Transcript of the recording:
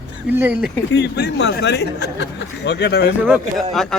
ഇല്ല ഇല്ല. ഓക്കെ.